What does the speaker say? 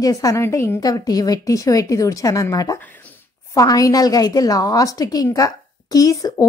చేశానంటే ఇంకా టిష్యూ పెట్టి తుడిచాను అనమాట. ఫైనల్గా అయితే లాస్ట్కి ఇంకా కీస్.